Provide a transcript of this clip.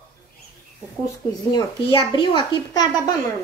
O cuscuzinho aqui. Abriu aqui por causa da banana.